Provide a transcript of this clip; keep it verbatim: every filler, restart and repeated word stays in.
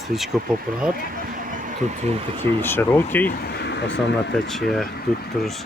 Річку Попрад. Тут він такий широкий, основна течія тут.